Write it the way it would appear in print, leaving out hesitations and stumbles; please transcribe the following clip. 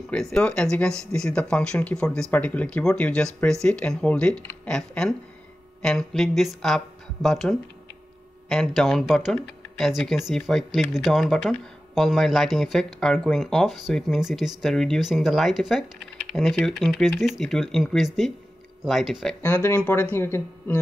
Decrease it. So as you can see, this is the function key for this particular keyboard. You just press it and hold it, Fn, and click this up button and down button. As you can see, if I click the down button, all my lighting effect are going off, so it means it is the reducing the light effect. And if you increase this, it will increase the light effect. Another important thing you can